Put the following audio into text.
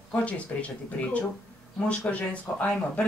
Ko će ispričati priču? Muško, žensko, ajmo, brzo.